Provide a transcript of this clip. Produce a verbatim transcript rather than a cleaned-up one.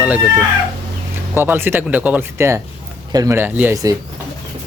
লাগবে তো। কপাল সীতা কোনটা? কপাল সীতা খেলমেড়া লিয়ে আইছে।